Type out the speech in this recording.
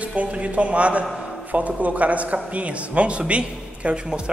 Ponto de tomada, falta colocar as capinhas. Vamos subir? Quero te mostrar.